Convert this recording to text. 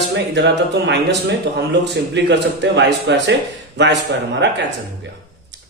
में, इधर आता तो माइनस में, तो हम लोग सिंपली कर सकते हैं वाई स्क्वायर से वाई स्क्वायर हमारा कैंसिल हो गया।